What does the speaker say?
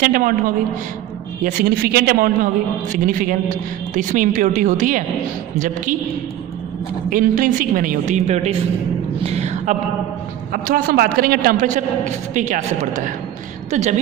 Amount में होगी या सिग्निफिकेंट अमाउंट में होगी, सिग्निफिकेंट, तो इसमें इम्प्योरिटी होती है, जबकि इंट्रिंसिक में नहीं होती इम्प्योरिटीज। अब थोड़ा सा हम बात करेंगे टेम्परेचर पे क्या असर पड़ता है। तो जब